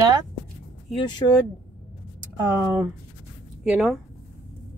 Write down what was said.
That you should, you know.